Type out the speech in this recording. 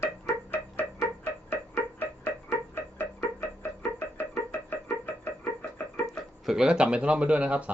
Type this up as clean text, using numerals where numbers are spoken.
ฝึกแล้วก็จับ metronome ไปด้วยนะครับ